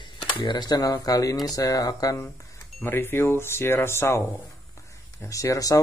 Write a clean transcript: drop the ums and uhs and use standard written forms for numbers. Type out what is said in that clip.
Di RS Channel kali ini saya akan mereview Sierra Saw. Ya, Sierra Saw.